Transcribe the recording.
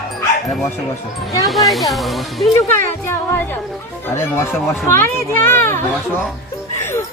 আরে বসো বসো। যাও ঘরে যাও, তুমি চুপ করো, যাও ঘরে যাও। আরে বসো বসো। ঘরে যাও। বসো।